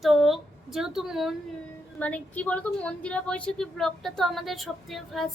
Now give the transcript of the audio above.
তো যেহেতু মানে কি বলতো, মন্দিরা বৈশাখী ব্লগটা তো আমাদের সবথেকে ফার্স্ট।